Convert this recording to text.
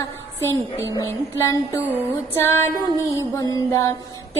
సెంటిమెంట్లంటూ చాలు నీ బొంద.